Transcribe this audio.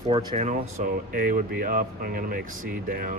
4 channel, so A would be up. I'm gonna make C down.